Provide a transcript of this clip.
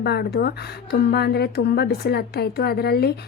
ಬಾರ್ದು. ತುಂಬ ಅಂದರೆ ತುಂಬ ಬಿಸಿಲು ಹತ್ತಾಯಿತು. ಅದರಲ್ಲಿ.